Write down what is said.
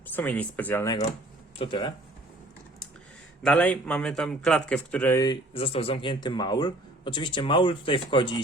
W sumie nic specjalnego. To tyle. Dalej mamy tam klatkę, w której został zamknięty Maul. Oczywiście Maul tutaj wchodzi i